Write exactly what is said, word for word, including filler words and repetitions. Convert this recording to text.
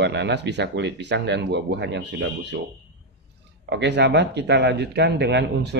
Nanas, bisa kulit pisang dan buah-buahan yang sudah busuk. Oke sahabat, kita lanjutkan dengan unsur.